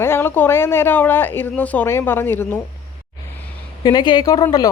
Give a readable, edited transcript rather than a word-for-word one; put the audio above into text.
ഞങ്ങൾ കുറേ നേരം അവിടെ ഇരുന്നു സൊറയും പറഞ്ഞിരുന്നു. പിന്നെ കേക്ക് ഓർഡർ ഉണ്ടല്ലോ.